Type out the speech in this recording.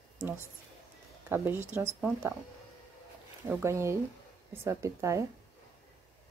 Nossa, acabei de transplantar. Eu ganhei essa pitaia.